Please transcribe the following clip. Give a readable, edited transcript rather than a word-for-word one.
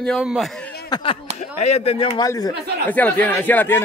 Entendió mal. Ella entendió mal, dice. Esa la tiene, esa la tiene.